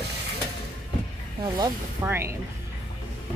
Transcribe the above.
I love the frame.